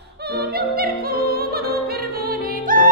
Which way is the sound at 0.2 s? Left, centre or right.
Right.